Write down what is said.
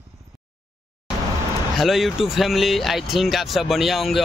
Hello YouTube family, I think आप सब बढ़िया होंगे।